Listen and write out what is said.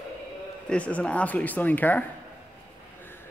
This is an absolutely stunning car.